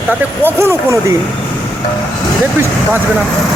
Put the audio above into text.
তাতে কখনো কোনো দিন রেপিস্ট বাঁচবে না।